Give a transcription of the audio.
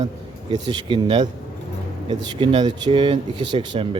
Yetişkinler. Yetişkinler için 2.85.